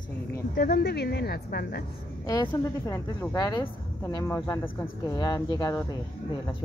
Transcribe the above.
Seguimiento. ¿De dónde vienen las bandas? Son de diferentes lugares. Tenemos bandas que han llegado de la Ciudad.